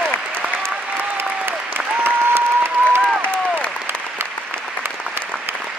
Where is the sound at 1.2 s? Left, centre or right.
Right.